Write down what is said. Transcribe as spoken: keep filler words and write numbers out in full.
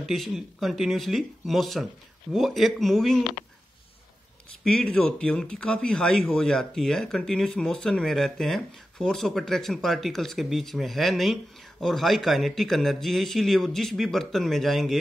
Continuously motion. वो एक moving speed जो होती है उनकी काफ़ी हाई हो जाती है, कंटिन्यूस मोशन में रहते हैं, force of attraction particles के बीच में है नहीं और high kinetic energy है, इसीलिए वो जिस भी बर्तन में जाएंगे।